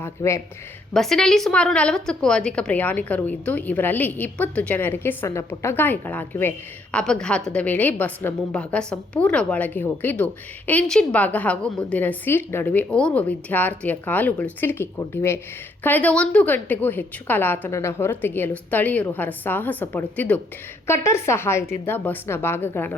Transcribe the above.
ಆಗಿವೆ. ಬಸ್ಸಿನಲ್ಲಿ ಸುಮಾರು 40ಕ್ಕೂ ಅಧಿಕ ಪ್ರಯಾಣಿಕರು ಇದ್ದು, ಇವರಲ್ಲಿ 20 ಜನರಿಗೆ ಸಣ್ಣ ಪುಟ್ಟ ಗಾಯಗಳಾಗಿವೆ. ಅಪಘಾತದ ವೇಳೆ ಬಸ್ನ ಮುಂಭಾಗ ಸಂಪೂರ್ಣ ಒಳಗೆ ಹೋಗಿದ್ದು, ಎಂಜಿನ್ ಭಾಗ ಹಾಗೂ ಮುಂದಿನ ಸೀಟ್ ನಡುವೆ ಓರ್ವ ವಿದ್ಯಾರ್ಥಿಯ ಕಾಲುಗಳು ಸಿಲುಕಿಕೊಂಡಿವೆ. ಕಳೆದ ಒಂದು ಗಂಟೆಗೂ ಹೆಚ್ಚು ಕಾಲ ಆತನನ್ನು ಹೊರತೆಗೆಯಲು ಸ್ಥಳೀಯರು ಹರಸಾಹಸ ಪಡುತ್ತಿದ್ದು, ಕಟ್ಟರ್ ಸಹಾಯದಿಂದ ಬಸ್ನ ಭಾಗಗಳನ್ನು.